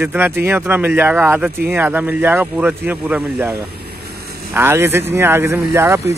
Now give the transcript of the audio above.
जितना चाहिए उतना मिल जाएगा, आधा चाहिए आधा मिल जाएगा, पूरा चाहिए पूरा मिल जाएगा, आगे से चाहिए आगे से मिल जाएगा, पीछे।